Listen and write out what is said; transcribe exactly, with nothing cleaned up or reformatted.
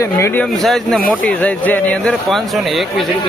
Medium size ને મોટી size છે એની અંદર પાંચસો ને એકવીસ રૂપિયા.